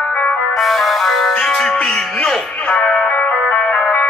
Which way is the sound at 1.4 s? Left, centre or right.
Centre.